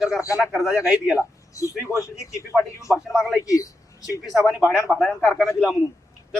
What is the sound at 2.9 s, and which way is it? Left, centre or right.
Speech, centre.